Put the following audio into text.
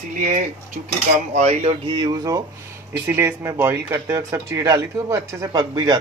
इसीलिए चूँकि कम ऑयल और घी यूज़ हो, इसीलिए इसमें बॉईल करते वक्त सब चीज़ें डाली थी और वो अच्छे से पक भी जाती।